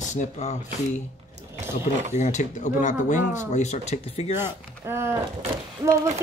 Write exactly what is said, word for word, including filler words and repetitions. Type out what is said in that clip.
Snip off the, open it. You're gonna take the, open out the wings while you start to take the figure out. Uh, well, the